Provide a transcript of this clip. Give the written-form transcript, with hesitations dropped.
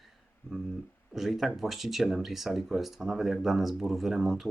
Że i tak właścicielem tej sali królestwa, nawet jak dany zbór wyremontuje,